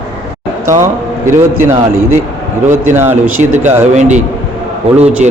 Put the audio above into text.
மொத்தம் 24. இது 24 விஷயத்துக்காக வேண்டி ஒழுவு.